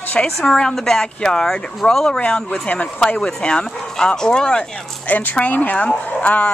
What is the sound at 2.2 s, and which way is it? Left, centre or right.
Speech, left.